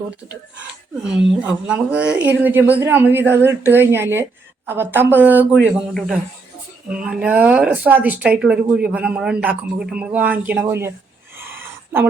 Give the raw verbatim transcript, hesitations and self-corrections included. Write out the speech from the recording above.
കൊടുത്തിട്ട്. അപ്പം നമുക്ക് ഇരുന്നൂറ്റി അമ്പത് ഗ്രാം വീതം അത് ഇട്ട് കഴിഞ്ഞാൽ പത്തമ്പത് കുഴിയപ്പം കിട്ടും കേട്ടോ. നല്ല സ്വാദിഷ്ടമായിട്ടുള്ളൊരു കുഴിയപ്പം നമ്മൾ ഉണ്ടാക്കുമ്പോൾ കിട്ടും. നമ്മൾ വാങ്ങിക്കണ പോലെ. നമ്മൾ.